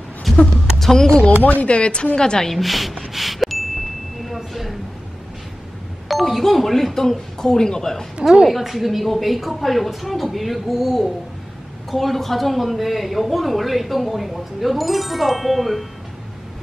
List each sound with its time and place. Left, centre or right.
0.3 s a sound: centre
0.7 s speech: centre
1.4 s speech: left
2.1 s a woman's voice: centre
2.5 s a man's voice: centre
3.1 s a sound: centre
6.0 s speech: centre
8.5 s a man's voice: centre